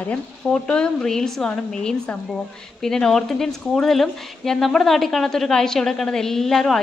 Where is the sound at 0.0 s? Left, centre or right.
Centre.